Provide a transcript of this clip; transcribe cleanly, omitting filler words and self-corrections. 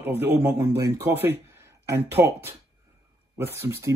Of the Old Monkland Blend coffee and topped with some steam.